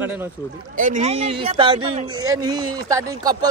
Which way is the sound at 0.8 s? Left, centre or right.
Right.